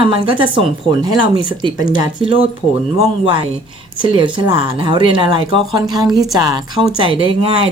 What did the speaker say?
มันก็จะส่งผลให้เรามีสติปัญญาที่โลดโผนว่องไว เฉลียวฉลาดนะคะ เรียนอะไรก็ค่อนข้างที่จะเข้าใจได้ง่าย